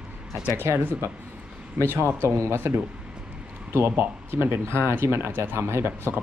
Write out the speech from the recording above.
อาจจะแค่รู้สึกแบบ ไม่ชอบตรงวัสดุ ตัวเบาะที่มันเป็นผ้าที่มันอาจจะทำให้แบบสก